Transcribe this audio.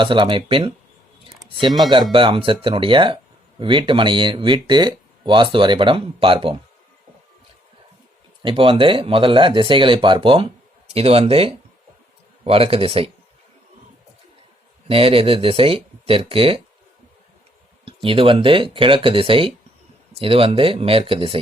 வாசல் அமைப்பின் சிம்ம கர்ப்ப அம்சத்தினுடைய வீட்டு வாஸ்து வரைபடம் பார்ப்போம். இப்போ முதல்ல திசைகளை பார்ப்போம். இது வடக்கு திசை, நேர் எதிர் திசை தெற்கு, இது கிழக்கு திசை, இது மேற்கு திசை.